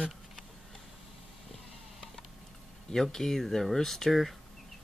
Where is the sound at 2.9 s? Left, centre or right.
Centre.